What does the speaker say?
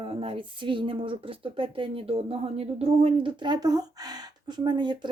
Навіть свій не можу приступити ні до одного, ні до другого, ні до третього, тому що в мене є три.